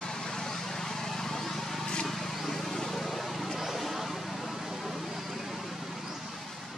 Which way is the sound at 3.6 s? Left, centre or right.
Centre.